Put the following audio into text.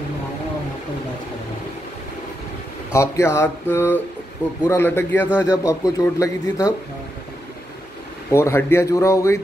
आया और यहाँ पर इलाज करवाया। आपके हाथ पूरा लटक गया था जब आपको चोट लगी थी तब? हाँ, लटक गया। और हड्डियाँ चूरा हो गई।